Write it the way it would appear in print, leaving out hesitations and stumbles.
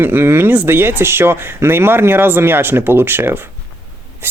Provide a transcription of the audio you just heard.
Мені здається, що Неймар ні разу м'яч не получив.